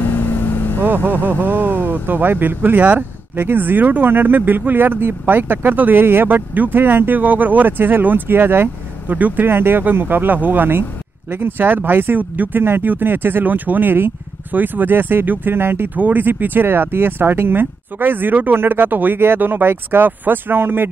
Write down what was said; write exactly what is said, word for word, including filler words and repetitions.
ओ हो हो हो, तो भाई बिल्कुल यार, लेकिन zero two hundred में बिल्कुल यार बाइक टक्कर तो दे रही है, but Duke three ninety को अगर और अच्छे से लॉन्च किया जाए तो Duke three ninety का कोई मुकाबला होगा नहीं। लेकिन शायद भाई से Duke three ninety उतनी अच्छे से लॉन्च हो नहीं रही, सो इस वजह से Duke three ninety थोड़ी सी पीछे रह जाती है स्टार्टिंग में। So guys zero to hundred का तो हो ही गया दोनों बाइक्स का। फर्स्ट राउंड में।